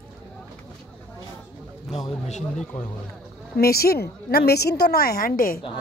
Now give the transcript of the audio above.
না, ওই মেশিন দিয়ে করে। মেশিন না, মেশিন তো নয়, হ্যান্ডে।